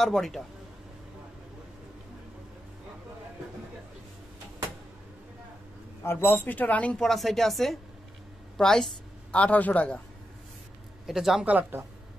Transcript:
আর বডিটা। আর ব্লাউজ পিসটা রানিং পড়া সাইডে আছে। প্রাইস 1800 টাকা। এটা জাম কালারটা।